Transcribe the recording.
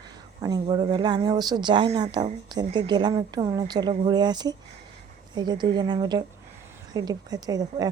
অনেক বড় মেলা। আমি অবশ্য যাই না, তাও সেদিনকে গেলাম একটু, মনে চলো ঘুরে আসি। এই যে দুজনে মিলে স্লিপ খাচ্ছে, এই দেখো।